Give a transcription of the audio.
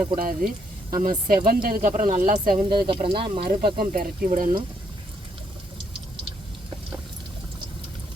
கூடாது. நம்ம செவந்ததுக்கப்புறம், நல்லா செவந்ததுக்கப்புறம் தான் மறுபக்கம் பெரட்டி விடணும்.